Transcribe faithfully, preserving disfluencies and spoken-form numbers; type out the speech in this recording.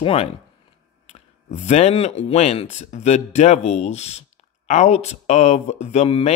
Swine. Then went the devils out of the man.